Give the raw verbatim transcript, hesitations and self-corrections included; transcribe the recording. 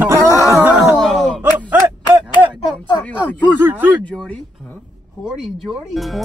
Oh! God, don't tell me what a good time, Jordy. Huh? Horty, Jordy.